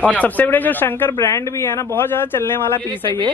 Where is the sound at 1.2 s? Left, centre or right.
Left.